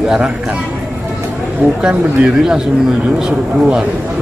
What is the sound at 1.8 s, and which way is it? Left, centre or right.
A man's voice, centre.